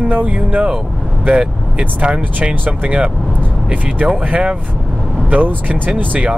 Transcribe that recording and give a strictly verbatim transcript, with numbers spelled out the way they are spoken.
Though you know that it's time to change something up, if you don't have those contingency